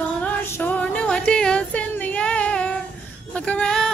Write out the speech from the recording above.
On our shore, new ideas in the air. Look around.